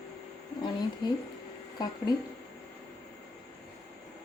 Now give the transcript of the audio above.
आणि इथे काकडी.